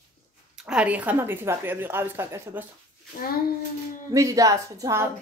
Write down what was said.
არის ახლა მაგითი ვაპირებდი ყავის გაკეთებას. მიდი დაასხი, ძალიან.